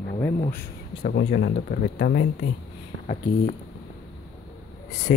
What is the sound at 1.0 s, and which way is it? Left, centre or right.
Speech, left.